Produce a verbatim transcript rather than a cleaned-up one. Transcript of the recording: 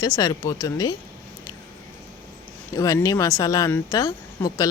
సరిపోతుంది. ఇవన్నీ మసాలా అంతా ముక్కలు.